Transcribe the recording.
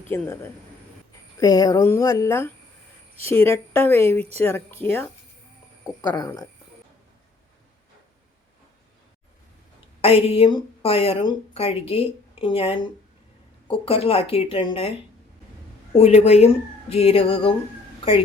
വേറൊന്നുമല്ല, ചിരട്ട വേവിച്ചിറക്കിയ കുക്കറാണ്. അരിയും പയറും കഴുകി ഞാൻ കുക്കറിലാക്കിയിട്ടുണ്ട്. ഉലുവയും ജീരകവും.